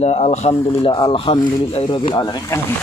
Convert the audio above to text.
Alhamdulillah, alhamdulillahirabbil alamin.